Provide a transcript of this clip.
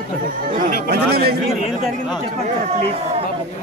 ఏం జరిగిందో చెప్పండి సార్ ప్లీజ్.